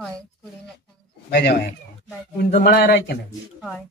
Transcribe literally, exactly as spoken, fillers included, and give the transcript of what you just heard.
ᱦᱳᱭ, ᱠᱩᱲᱤ ᱢᱤᱫᱴᱟᱝ᱾ ᱵᱟᱭ ᱡᱟᱶᱟᱭ ᱟᱠᱟᱱᱟ? ᱵᱟᱭ᱾ ᱩᱱᱤ ᱫᱚ ᱢᱟᱲᱟᱝ ᱮᱨᱟᱭ ᱠᱟᱱᱟ? ᱦᱳᱭ᱾